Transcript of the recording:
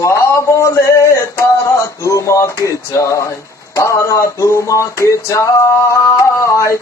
বলে তারা তোমাকে চায়, তারা তোমাকে চায়।